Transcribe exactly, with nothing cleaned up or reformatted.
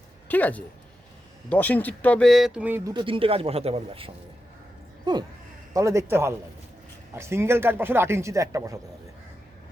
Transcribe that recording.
ঠিক আছে? দশ ইঞ্চির টবে তুমি দুটো তিনটে গাছ বসাতে পারবে একসঙ্গে, হুম, তাহলে দেখতে ভালো লাগে। আর সিঙ্গেল গাছ বসালে আট ইঞ্চিতে একটা বসাতে হবে।